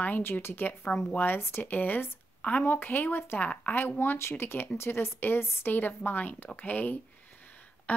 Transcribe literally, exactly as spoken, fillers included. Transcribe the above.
You to get from was to is, I'm okay with that. I want you to get into this is state of mind, okay?